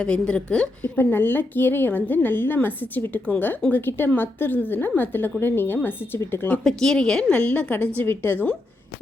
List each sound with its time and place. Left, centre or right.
0.0 s a woman's voice: centre
0.8 s a woman's voice: left
6.7 s a woman's voice: centre
7.3 s a woman's voice: left
8.0 s a woman's voice: left